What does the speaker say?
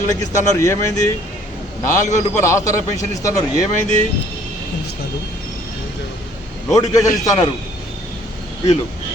ఇస్తున్నారు, ఏమైంది? 4,000 రూపాయలు ఆసరా పెన్షన్ ఇస్తున్నారు, ఏమైంది? నోటిఫికేషన్ ఇస్తున్నారు వీళ్ళు.